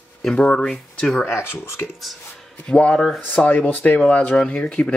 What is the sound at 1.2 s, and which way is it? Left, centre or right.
Speech, left.